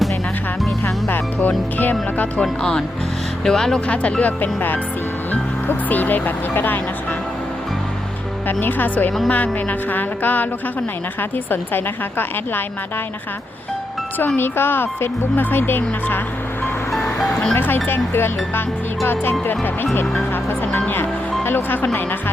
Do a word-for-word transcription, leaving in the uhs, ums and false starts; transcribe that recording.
เลยนะคะ มีทั้งแบบโทนเข้มแล้วก็โทนอ่อน หรือว่าลูกค้าจะเลือกเป็นแบบสีทุกสีเลยแบบนี้ก็ได้นะคะ แบบนี้ค่ะสวยมากๆเลยนะคะ แล้วก็ลูกค้าคนไหนนะคะ ที่สนใจนะคะ ก็ add ไลน์มาได้นะคะ ช่วงนี้ก็ Facebook ไม่ค่อยเด้งนะคะ มันไม่ค่อยแจ้งเตือนหรือบางทีก็แจ้งเตือนแต่ไม่เห็นนะคะ เพราะฉะนั้นเนี่ยถ้าลูกค้าคนไหนนะคะ